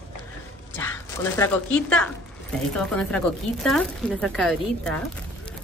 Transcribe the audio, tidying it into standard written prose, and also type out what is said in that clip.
Ya, con nuestra coquita. Ahí estamos con nuestra coquita y nuestra cabrita.